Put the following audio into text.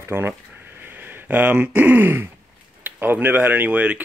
On it. I've never had anywhere to